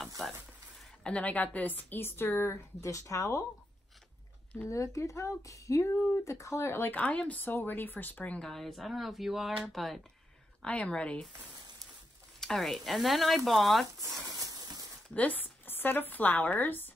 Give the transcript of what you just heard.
And then I got this Easter dish towel. Look at how cute the color. Like, I am so ready for spring, guys. I don't know if you are, but I am ready. All right, and then I bought this set of flowers.